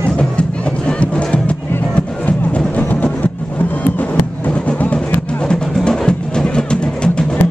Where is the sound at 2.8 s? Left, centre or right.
Left.